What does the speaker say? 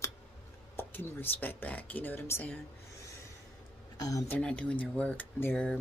fucking respect back. You know what I'm saying? They're not doing their work. They're